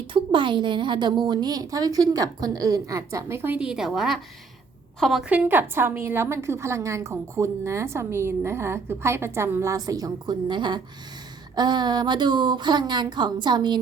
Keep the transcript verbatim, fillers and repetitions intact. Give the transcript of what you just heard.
ทุกใบเลยนะคะ The Moon นี่ถ้าไปขึ้นกับคนอื่นอาจจะไม่ค่อยดีแต่ว่า พอมาขึ้นกับชาวมีนแล้วมันคือพลังงานของคุณนะชาวมีนนะคะ คือไพ่ประจำราศีของคุณนะคะ เอ่อมาดูพลังงานของชาวมีน